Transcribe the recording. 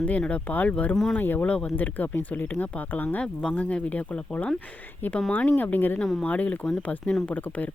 வந்து என்னோடய பால் வருமானம் எவ்வளோ வந்திருக்கு அப்படின்னு சொல்லிட்டுங்க பார்க்கலாங்க. வாங்கங்க வீடியோக்குள்ளே போகலாம். இப்போ மார்னிங் அப்படிங்கிறது நம்ம மாடுகளுக்கு வந்து பசுந்தீவனம் கொடுக்க போயிருக்கோம்.